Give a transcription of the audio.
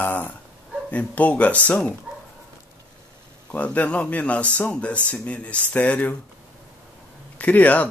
Empolgação com a denominação desse ministério criado.